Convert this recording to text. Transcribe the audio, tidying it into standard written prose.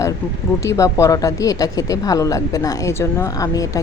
রুটি বা পরোটা দিয়ে এটা খেতে ভালো লাগবে না, এজন্য আমি এটা।